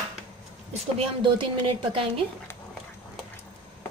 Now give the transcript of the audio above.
इसको भी हम 2-3 मिनट पकाएंगे।